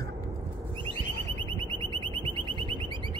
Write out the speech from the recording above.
(no speech)